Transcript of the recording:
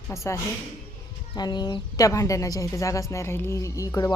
असं आहे. आणि त्या भांड्यांना जे आहे ते जागाच नाही राहिली इकडं.